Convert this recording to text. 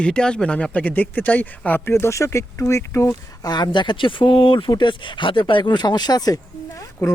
হেঁটে আসবেন, আমি আপনাকে দেখতে চাই। প্রিয় দর্শক, একটু একটু আমি দেখাচ্ছি ফুল ফুটেজ। হাতে পায়ে কোনো সমস্যা আছে? কোনো?